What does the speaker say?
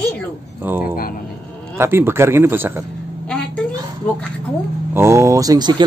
Lho. Oh. Tapi begar ngene mboten saged. Ngeten iki lho kaku. Oh, sing sikil.